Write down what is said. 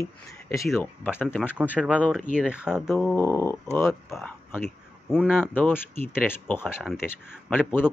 He sido bastante más conservador y he dejado, opa, aquí, una, dos y tres hojas antes, ¿vale? Puedo